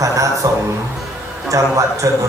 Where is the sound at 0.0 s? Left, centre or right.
Right.